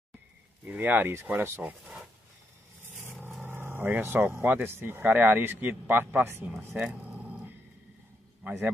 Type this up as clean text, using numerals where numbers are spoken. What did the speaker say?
Ele é arisco, olha só. Olha só quanto esse cara é arisco e ele parte para cima, certo? Mas é